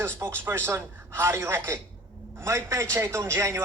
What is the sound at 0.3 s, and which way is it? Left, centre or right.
A man's voice, right.